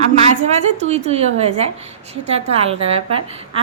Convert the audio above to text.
আর মাঝে মাঝে তুই তুইও হয়ে যায়, সেটা তো আলাদা ব্যাপার।